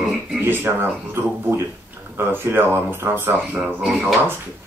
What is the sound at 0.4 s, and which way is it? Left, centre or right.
Speech, right.